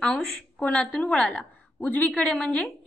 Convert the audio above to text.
अंश कोनातून वळाला. उजवीकडे म्हणजे.